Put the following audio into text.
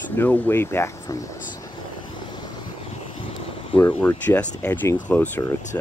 No way back from this. We're just edging closer. It's